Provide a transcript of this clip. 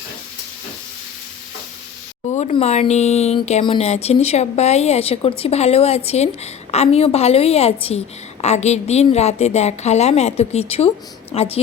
Good morning, কেমন আছেন সবাই? আশা করছি ভালো আছেন। আমিও ভালোই আছি। আগের দিন রাতে দেখালাম এত কিছু, আজকে।